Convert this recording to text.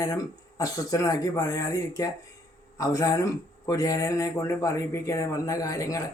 നേരം അസ്വസ്ഥനാക്കി പറയാതിരിക്കുക. അവസാനം കുചേലനെ കൊണ്ട് പറയിപ്പിക്കുക വന്ന കാര്യങ്ങൾ.